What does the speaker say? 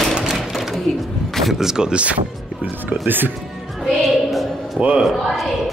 Let's go this way. Let's go this way. Wait. What?